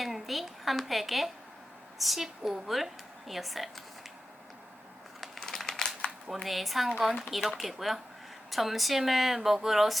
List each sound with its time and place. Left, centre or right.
0.0 s a woman's voice: centre
5.4 s crumpling: centre
6.1 s a sound: centre
6.4 s a woman's voice: centre